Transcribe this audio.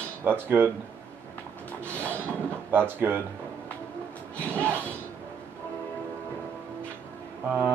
That's good. That's good.